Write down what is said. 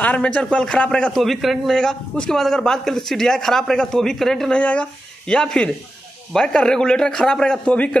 Armature coil खराब रहेगा तो भी करंट नहीं आएगा। उसके बाद अगर बात करें तो CDI खराब रहेगा तो भी करंट नहीं आएगा, या फिर बाइक का रेगुलेटर खराब रहेगा तो भी।